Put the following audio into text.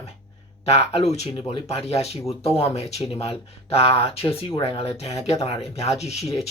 မယ်ဒါအဲ့လိုအခြေအနေပေါ့လေ။ဘာဒီယာရှီကိုသုံးရမယ်အခြေအနေမှာဒါ Chelsea ကိုယ်တိုင်ကလည်းဒဏ်ရာပြဿနာတွေအများကြီးရှိတဲ့